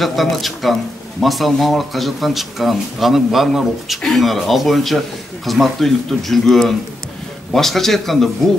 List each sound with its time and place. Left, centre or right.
0.0 s speech: centre